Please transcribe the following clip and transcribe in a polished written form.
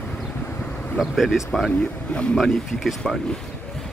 La belle Espagne, la magnifique Espagne.